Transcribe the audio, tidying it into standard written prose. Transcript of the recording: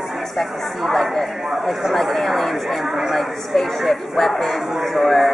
Expect to see, like from like an alien standpoint, like spaceships, weapons, or?